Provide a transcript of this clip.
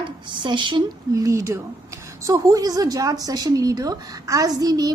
Session leader. So who is a JAD session leader? As the name